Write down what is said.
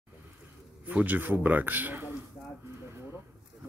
Fuji Fubrax.